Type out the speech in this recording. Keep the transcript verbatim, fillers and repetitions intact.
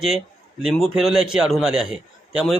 लिंबू फिरवल्याचे आढळून आले आहे. त्यामुळे.